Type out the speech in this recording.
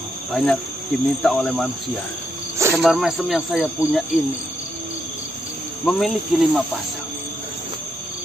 Banyak diminta oleh manusia. Semar mesem yang saya punya ini memiliki 5 pasang.